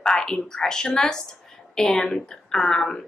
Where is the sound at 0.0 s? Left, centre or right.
Centre.